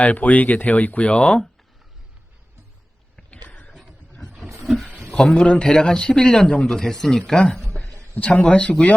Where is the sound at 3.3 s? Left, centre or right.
Left.